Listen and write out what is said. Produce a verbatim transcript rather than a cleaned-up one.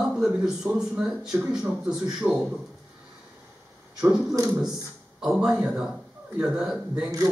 Yapılabilir sorusuna çıkış noktası şu oldu. Çocuklarımız Almanya'da ya da denge